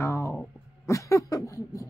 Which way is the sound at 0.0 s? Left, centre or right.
Left.